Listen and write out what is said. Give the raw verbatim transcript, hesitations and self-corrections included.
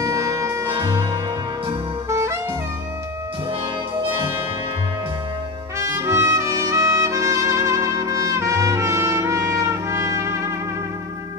(no speech)